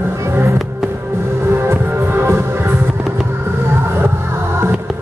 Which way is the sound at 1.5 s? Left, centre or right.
Right.